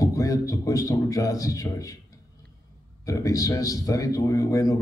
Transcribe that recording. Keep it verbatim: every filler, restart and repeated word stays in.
Koji je to, koji su to luđaci, čovječe? Treba ih sve staviti u, u jednu.